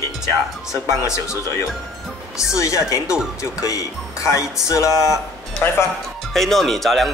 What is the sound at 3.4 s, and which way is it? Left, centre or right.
Speech, left.